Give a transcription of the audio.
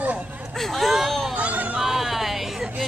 Oh my.